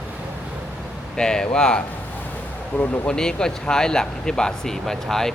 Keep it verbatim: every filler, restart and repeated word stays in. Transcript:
แต่ว่า บุรุษหนุ่มคนนี้ก็ใช้หลักอิทธิบาทสี่มาใช้